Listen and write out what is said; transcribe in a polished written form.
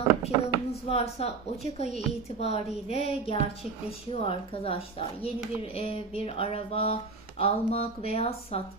Planınız varsa Ocak ayı itibariyle gerçekleşiyor arkadaşlar. Yeni bir ev, bir araba almak veya satmak.